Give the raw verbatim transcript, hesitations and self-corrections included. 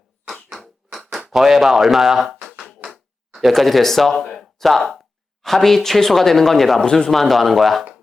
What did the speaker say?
더해봐. 얼마야? 여기까지 됐어? 자, 합이 최소가 되는 건 얘들아 무슨 수만 더하는 거야?